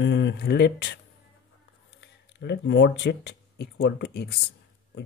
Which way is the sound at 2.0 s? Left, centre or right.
Left.